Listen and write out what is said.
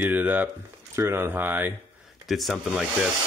Heated it up, threw it on high, did something like this.